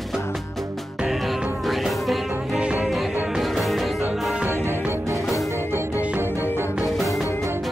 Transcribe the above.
Everything here is alive.